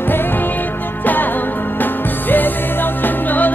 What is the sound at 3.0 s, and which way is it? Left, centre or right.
Music, left.